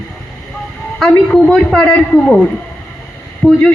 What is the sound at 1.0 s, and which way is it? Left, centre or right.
Speech, centre.